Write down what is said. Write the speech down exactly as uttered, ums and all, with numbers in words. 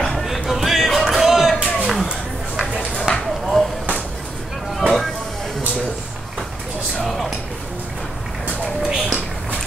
Up a little bit. Just up.